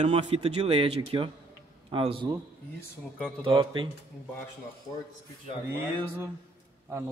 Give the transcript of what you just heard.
Uma fita de LED aqui, ó. Azul. Isso, no canto top, hein? Embaixo na porta, escrito Jaguar. Liso.